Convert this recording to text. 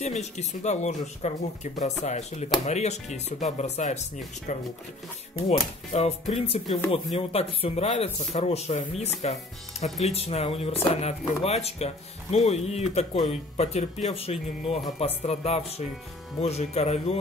Семечки сюда ложишь, шкарлупки бросаешь, или там орешки, сюда бросаешь с них шкарлупки. Вот, в принципе, вот, мне вот так все нравится, хорошая миска, отличная универсальная открывачка, ну и такой потерпевший немного, пострадавший божий коровенок.